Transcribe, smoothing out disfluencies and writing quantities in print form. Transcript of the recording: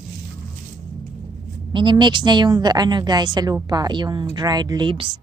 Minimix niya yung ano, guys, sa lupa, yung dried leaves.